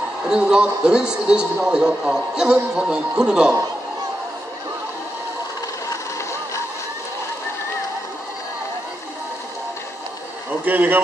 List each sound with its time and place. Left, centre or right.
0.3 s a man's voice: centre
10.6 s a man's voice: right